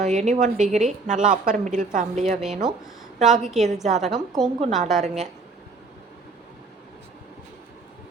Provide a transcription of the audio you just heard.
Any one degree, நல்லா Appar middle ஃபேமிலியாக வேணும். ராகு கேது ஜாதகம், கொங்கு நாடாருங்க.